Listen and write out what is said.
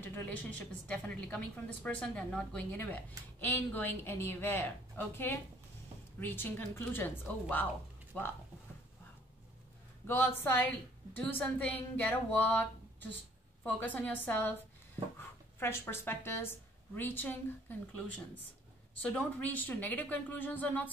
Relationship is definitely coming from this person. They're not going anywhere. Ain't going anywhere. Okay? Reaching conclusions. Oh, wow. Wow. Wow. Go outside, do something, get a walk, just focus on yourself, fresh perspectives, reaching conclusions. So don't reach to negative conclusions or not.